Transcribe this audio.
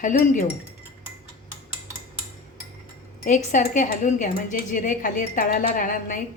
हलवून घेऊ. एकसारखे हलवून घ्या, म्हणजे जिरे खाली तळाला राहणार नाही.